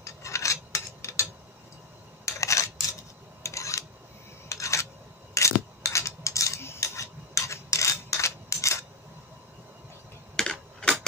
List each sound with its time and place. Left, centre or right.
0.0 s filing: left
2.2 s coin: left
3.4 s a sound: left
5.3 s cutlery: left
6.8 s a sound: left
10.3 s typing: centre